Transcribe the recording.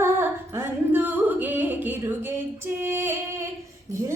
ಅಂದುಗೆ ಕಿರುಗೆಜ್ಜೆ.